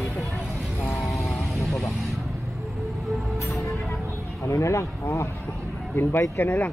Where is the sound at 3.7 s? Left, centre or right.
Centre.